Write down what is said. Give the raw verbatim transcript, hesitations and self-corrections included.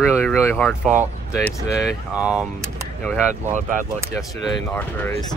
Really, really hard fought day today. Um, you know, we had a lot of bad luck yesterday in the ARCA race.